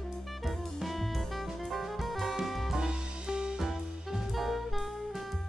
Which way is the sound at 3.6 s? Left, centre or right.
Centre.